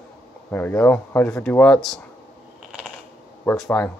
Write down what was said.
There we go, 150 watts. Works fine.